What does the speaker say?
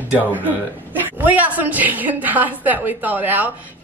Donut. We got some chicken thighs that we thawed out.